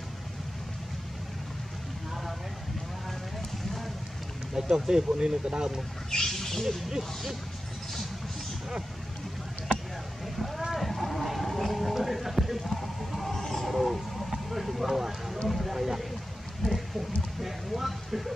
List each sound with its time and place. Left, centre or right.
4.6 s speech: right
6.0 s rodents: centre
10.7 s a sound: centre
12.7 s vehicle: centre
14.8 s speech: centre
15.4 s a sound: centre